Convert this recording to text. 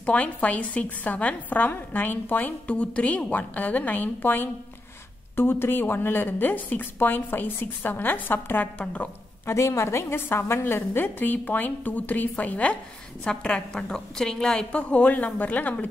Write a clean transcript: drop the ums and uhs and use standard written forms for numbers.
6.567 from 9.231, அதாவது 9.231லேருந்து 6.567 subtract பண்ணுறோம். அதே மாதிரி தான் இங்கே 7லேருந்து 3.235 சப்ட்ராக்ட் பண்ணுறோம். சரிங்களா? இப்போ ஹோல் நம்பரில் நம்மளுக்கு.